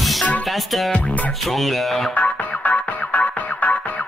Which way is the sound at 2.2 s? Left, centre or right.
Left.